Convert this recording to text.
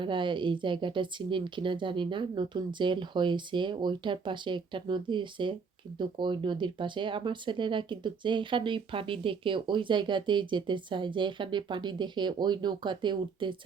এই জায়গাটা চিনেন কিনা জানি না, নতুন জেল হয়েছে, ওইটার পাশে একটা নদী আছে, কিন্তু ওই নদীর পাশে আমার ছেলেরা কিন্তু যেখানেই পানি দেখে ওই জায়গাতেই যেতে চায়, যেখানে পানি দেখে ওই নৌকাতে উঠতে চায়।